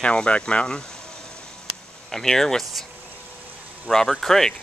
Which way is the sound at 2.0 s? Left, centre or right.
Centre.